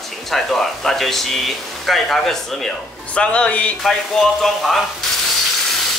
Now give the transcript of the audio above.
芹菜段、辣椒丝，盖它个10秒。3、2、1，开锅装盘。